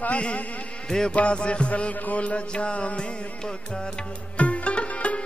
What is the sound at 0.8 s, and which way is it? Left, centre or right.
Mantra, centre.